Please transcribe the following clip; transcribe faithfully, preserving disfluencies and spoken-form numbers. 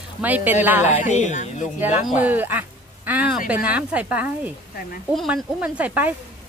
ไม่เป็นไร นี่ลุง เดี๋ยวล้างมืออ่ะอ้าวเป็นน้ำใส่ไป ใส่ไหม อุ้มมันอุ้มมันใส่ไป